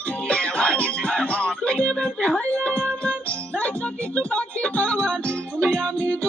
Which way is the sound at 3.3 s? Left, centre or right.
Left.